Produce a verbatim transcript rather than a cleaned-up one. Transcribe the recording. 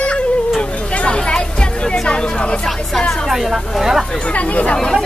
来，这样来了，来了。看那个小。